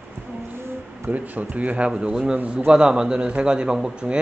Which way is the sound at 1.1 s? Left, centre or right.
Right.